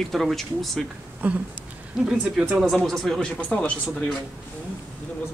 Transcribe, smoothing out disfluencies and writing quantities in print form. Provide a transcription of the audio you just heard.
Вікторович Усик. Ну, в принципі, оце вона замок за свої гроші поставила 600 гривень. Ну, будемо.